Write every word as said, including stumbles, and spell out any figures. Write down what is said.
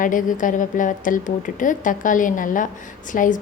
கடுகு, கருவேப்பிலை, வத்தல் போட்டுட்டு தக்காளியை நல்லா ஸ்லைஸ்.